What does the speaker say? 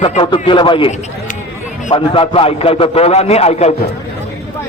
कौतुक केलं पाहिजे. पंचाचं ऐकायचं, दोघांनी ऐकायचं.